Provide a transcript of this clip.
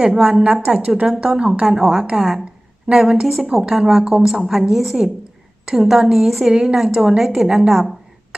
7 วันนับจากจุดเริ่มต้นของการออกอากาศ ในวันที่ 16 ธันวาคม 2020 ถึงตอนนี้ซีรีส์นางโจรได้ติดอันดับ